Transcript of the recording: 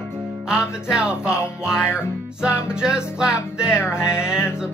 On the telephone wire, some just clap their hands.